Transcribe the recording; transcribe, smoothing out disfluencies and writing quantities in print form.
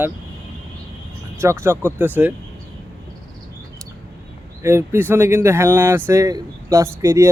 চকচক করতেছে। এর পিছনে কিন্তু হেলনা আছে, প্লাস কেরিয়ার।